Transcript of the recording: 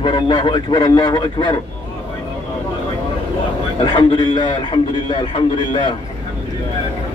الله أكبر، الله أكبر. الحمد لله، الحمد لله، الحمد لله.